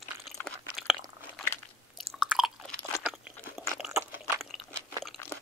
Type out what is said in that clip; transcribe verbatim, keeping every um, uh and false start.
(no speech)